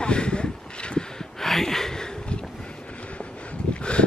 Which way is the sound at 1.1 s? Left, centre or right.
Centre.